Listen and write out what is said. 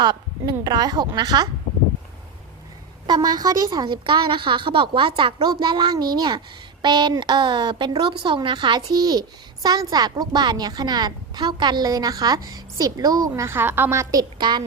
อบ 106 นะคะ ต่อมาข้อที่ 39 นะคะ เขาบอกว่าจากรูปด้านล่างนี้เนี่ย เป็นรูปทรงนะคะที่สร้างจากลูกบาศก์เนี่ยขนาดเท่ากันเลยนะคะ 10 ลูกนะคะ เอามาติดกัน